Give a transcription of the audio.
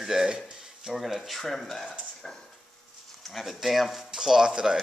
Yesterday, and we're going to trim that. I have a damp cloth that I